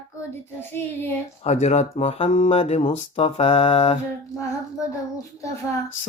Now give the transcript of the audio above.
Hazrat Muhammad Mustafa. Hazrat Muhammad Mustafa.